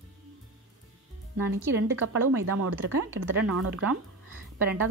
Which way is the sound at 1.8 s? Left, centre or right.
Right.